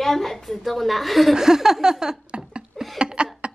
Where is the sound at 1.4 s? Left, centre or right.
Centre.